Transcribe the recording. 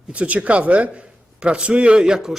I co ciekawe, pracuje jako